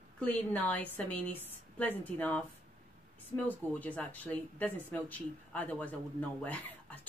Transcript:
Clean, nice. I mean, it's pleasant enough. It smells gorgeous, actually. It doesn't smell cheap. Otherwise, I would not wear at